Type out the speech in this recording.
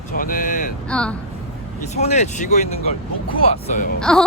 저는 이 손에 쥐고 있는 걸 놓고 왔어요.